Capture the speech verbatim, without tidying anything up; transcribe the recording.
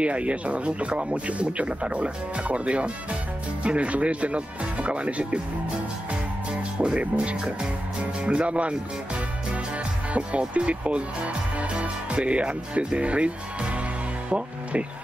Y eso, nosotros tocaba mucho, mucho la tarola, acordeón. Y en el sureste no tocaban ese tipo de música. Andaban como tipo de antes de ritmo. Sí.